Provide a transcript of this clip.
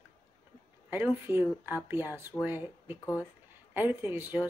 I don't feel happy as well because everything is just.